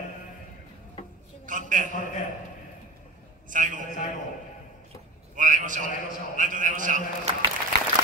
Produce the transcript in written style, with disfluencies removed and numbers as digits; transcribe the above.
勝って最後笑いましょう。ありがとうございました。